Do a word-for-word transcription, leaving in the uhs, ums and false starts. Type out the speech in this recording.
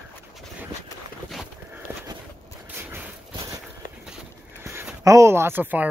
Oh, lots of fire.